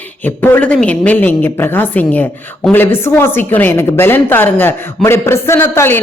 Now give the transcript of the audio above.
எப்பொழுதும் என்மேல் நீங்க பிரகாசிங்க. உங்களை விசுவாசிக்கணும். எனக்கு பலன் தாருங்க. உம்முடைய பிரசன்னத்தால்.